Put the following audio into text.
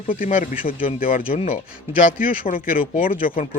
প্রতিমার বিসর্জন দেওয়ার জন্য জাতীয় সড়কের ওপর যখন।